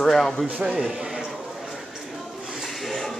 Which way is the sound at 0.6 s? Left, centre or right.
Centre.